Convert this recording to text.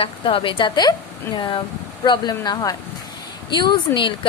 রাখতে হবে যাতে প্রবলেম না হয়। Use nail.